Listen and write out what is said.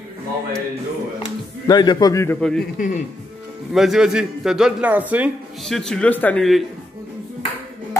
Bon, ben, là. Non, il l'a pas vu, il l'a pas vu. Vas-y, vas-y. T'as le droit de lancer. Si tu l'as, c'est annulé.